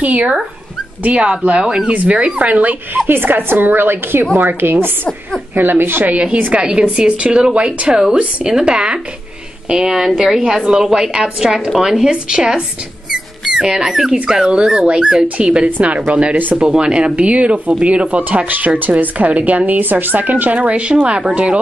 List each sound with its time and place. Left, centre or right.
0.0 s speech: right
1.1 s a woman's voice: right
1.9 s speech: right
2.1 s a woman's voice: right
2.4 s speech: right
3.1 s a woman's voice: right
6.5 s a woman's voice: right
13.1 s rodents: centre
14.2 s a woman's voice: centre
17.1 s speech: right
20.5 s speech: right